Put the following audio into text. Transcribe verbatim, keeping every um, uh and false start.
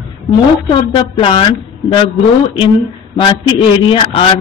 Most of the plants that grow in marshy area are.